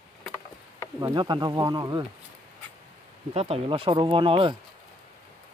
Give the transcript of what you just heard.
Los nyob tag nrho vog no. Nws tab tom yuav los sau rau vog no lawm.